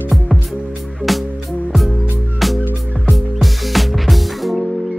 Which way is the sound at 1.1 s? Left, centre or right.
Centre.